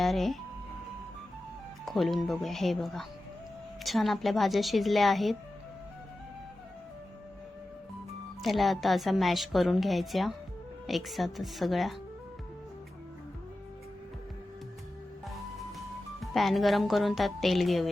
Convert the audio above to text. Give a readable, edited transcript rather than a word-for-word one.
अरे खोलून बघूया. हे बघा, छान आपल्या भाज्या शिजल्या आहेत. त्याला आता असा मॅश करून घ्यायच्या एकसाथच सगळ्या. पॅन गरम करून त्यात तेल घेऊया.